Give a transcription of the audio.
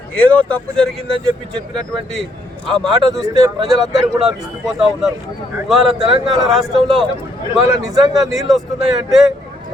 ఏదో తప్పు జరిగిందని చెప్పినటువంటి ఆ మాట చూస్తే ప్రజలందరూ కూడా విస్తుపోతా ఉన్నారు. ఇవాళ తెలంగాణ రాష్ట్రంలో ఇవాళ నిజంగా నీళ్లు వస్తున్నాయంటే